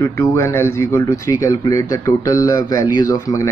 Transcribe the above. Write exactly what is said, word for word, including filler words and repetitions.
To two and L is equal to three, calculate the total uh, values of magnetic.